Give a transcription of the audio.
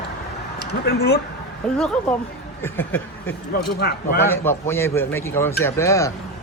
มันเป็นบุรุษ มันรู้ครับผม บอกสุภาพ บอกพ่อใหญ่เผือกในกินกับแซ่บเด้อ